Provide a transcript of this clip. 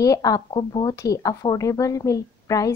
ये आपको बहुत ही अफोर्डेबल प्राइस।